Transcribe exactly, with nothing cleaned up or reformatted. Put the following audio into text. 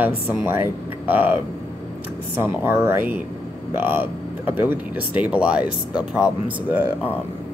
Have some like uh, some all right uh, ability to stabilize the problems of the um,